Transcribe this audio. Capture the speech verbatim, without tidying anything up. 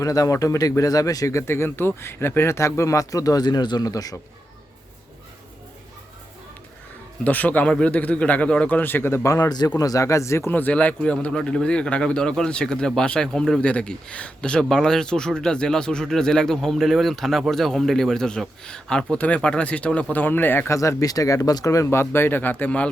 দাম অটোমেটিক বেড়ে যাবে। সেক্ষেত্রে কিন্তু এটা প্রেশার থাকবে মাত্র দশ দিনের জন্য। দর্শক দর্শক আমার বিরুদ্ধে কিন্তু ঢাকার অর্ডার করেন, সেক্ষেত্রে বাংলার যে কোনো জায়গায়, যে কোনো জেলায় কুরিয়ার মাধ্যমে ডেলিভারি ঢাকার ভিতরে অর্ডার করেন, সেক্ষেত্রে বাসায় হোম ডেলিভারি দিয়ে থাকি। দর্শক, বাংলাদেশের চৌষট্টিটা জেলা, চৌষট্টিটা জেলা একদম হোম ডেলিভারি, একদম থানা পর্যায়ে হোম ডেলিভারি। দর্শক, আর প্রথমে পাঠানোর সিস্টেম হলো প্রথম আপনি এক হাজার বিশ টাকা অ্যাডভান্স করবেন, বাদ বাকি টাকা হাতে মাল।